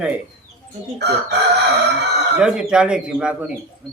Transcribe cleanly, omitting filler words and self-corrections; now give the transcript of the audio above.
ได้ วันที่ 7 เดี๋ยวจะตาเลขสิมาก็นี่